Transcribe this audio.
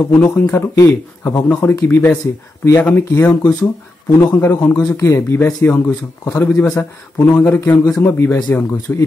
পূৰ্ণ সংখ্যাটো এ আৰু ভগ্নাংশটো কি? বি বাই চি। তো ইয়াক আমি কিহে হৰণ কৰিছোঁ? পূৰ্ণ সংখ্যাটো হৰণ কৰিছোঁ কিহে? বি বাই চি হৰণ কৰিছোঁ। কথাটো বুজি পাইছা? পূৰ্ণ সংখ্যাটো কি হৰণ কৰিছোঁ মই? বি বাই চি হৰণ কৰিছোঁ।